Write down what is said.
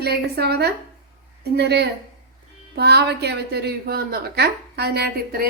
ലേക്ക് സ്വാഗതം. ഇന്നൊരു പാവയ്ക്ക വെച്ചൊരു വിഭവം നോക്കാം. അതിനായിട്ട് ഇത്രയും